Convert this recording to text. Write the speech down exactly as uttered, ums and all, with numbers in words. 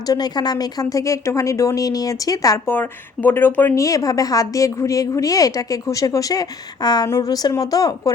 জন্য এখানে আমি এখান থেকে একটুখানি ডো নিয়ে নিয়েছি। তারপর বোর্ডের ওপর নিয়ে এভাবে হাত দিয়ে ঘুরিয়ে ঘুরিয়ে এটাকে ঘষে ঘষে নুডলসের মতো করে।